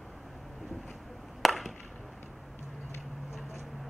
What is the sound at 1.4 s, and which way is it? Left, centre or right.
Chop, centre.